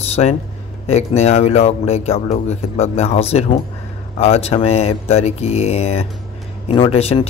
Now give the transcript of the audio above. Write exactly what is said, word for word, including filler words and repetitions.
हुसैन एक नया व्लॉग लेके आप लोगों की खिदमत में हाजिर हूँ। आज हमें इफ्तारी की इनविटेशन।